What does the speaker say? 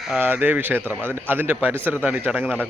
ദേവീക്ഷേത്രം. അതിന്റെ പരിസരത്താണ് ഈ ചടങ്ങ് നടക്കുന്നത്.